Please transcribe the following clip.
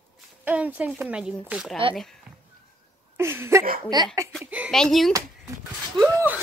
Szerintem megyünk ugrálni. Ugye? Menjünk!